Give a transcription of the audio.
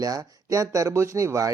ત્યાં તરબૂચની વાડી.